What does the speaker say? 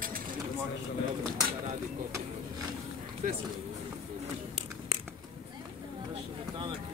Šta radi, koliko može. Sve se dogovorimo. Znaš, tanak.